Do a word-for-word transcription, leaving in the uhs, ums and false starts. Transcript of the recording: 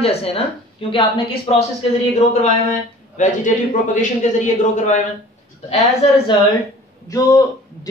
जैसे ना, क्योंकि आपने किस प्रोसेस के जरिए ग्रो करवाए हुए हैं, वेजिटेटिव प्रोपगेशन के जरिए ग्रो करवाए हुए हैं। तो as a result जो।